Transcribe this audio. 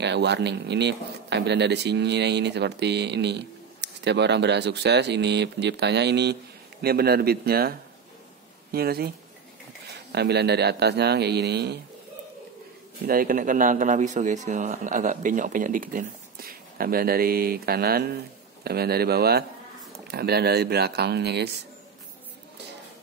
Kayak warning. Ini tampilan dari sini, ini seperti ini. Setiap orang berhak sukses. Ini penciptanya, ini penerbitnya. Iya nggak sih? Tampilan dari atasnya kayak gini. Ini tadi kena pisau guys, agak benyok-benyok dikit ini. Tampilan dari kanan, tampilan dari bawah, tampilan dari belakangnya guys.